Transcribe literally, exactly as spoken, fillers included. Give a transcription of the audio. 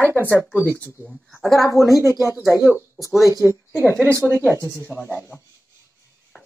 Concept को देख चुके हैं। अगर आप वो नहीं देखे हैं तो जाइए उसको देखिए, ठीक है, फिर इसको देखिए, अच्छे से समझ आएगा।